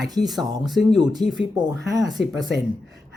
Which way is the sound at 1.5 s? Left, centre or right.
Centre.